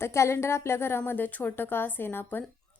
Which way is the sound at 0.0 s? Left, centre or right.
Left.